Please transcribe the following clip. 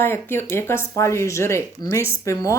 Яка спалює жири. Ми спимо.